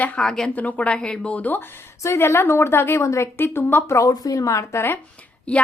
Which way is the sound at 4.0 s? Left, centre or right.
Left.